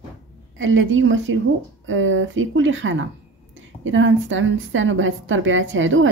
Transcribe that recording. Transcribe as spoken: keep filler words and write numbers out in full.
الذي يمثله في كل خانة. إذا غنستعمل نستعنوا بهاد التربيعات هادو.